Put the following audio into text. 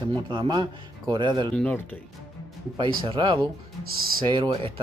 Nada más Corea del Norte. Un país cerrado, cero.